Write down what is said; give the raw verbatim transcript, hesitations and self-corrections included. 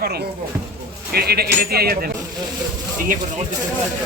এটা এটা দিয়ে ইয়ে দেন, ইয়ে করেন।